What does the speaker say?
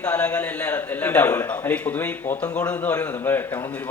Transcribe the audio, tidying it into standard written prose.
കാലാകാലം എല്ലാ ഉണ്ടാവും. അല്ലെ? ഈ പൊതുവെ ഈ പോത്തൻകോട് എന്ന് പറയുന്നത് നമ്മുടെ ടൗണിൽ നിന്ന്.